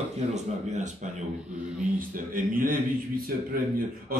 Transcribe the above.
Rozmawiałem z panią minister Emilewicz, wicepremier.